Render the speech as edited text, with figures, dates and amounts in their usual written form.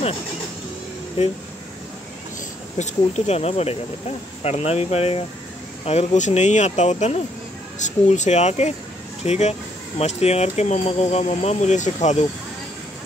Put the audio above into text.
ना, फिर स्कूल तो जाना पड़ेगा बेटा, पढ़ना भी पड़ेगा। अगर कुछ नहीं आता होता ना स्कूल से आके, ठीक है, मस्तियाँ करके मम्मा को कहा मम्मा मुझे सिखा दो।